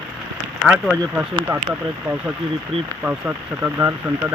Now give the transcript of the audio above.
8 वाजेपासून तर आतापर्यंत पावसाची रिपरिप, पावसात सततधार संततधार.